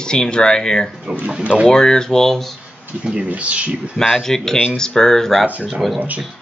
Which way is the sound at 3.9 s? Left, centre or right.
Centre.